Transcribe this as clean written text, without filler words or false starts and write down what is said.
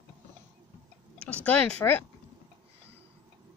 I was going for it.